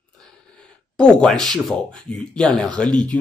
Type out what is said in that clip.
不管是否与亮亮和丽君。